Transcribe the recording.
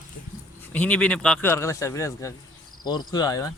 İnip inip kalkıyor arkadaşlar, biraz korkuyor hayvan.